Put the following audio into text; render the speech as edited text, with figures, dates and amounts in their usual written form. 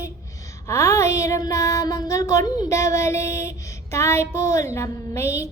ஆயிரம் நாமங்கள் கொண்டவளே, தாய் போல் நம்மை.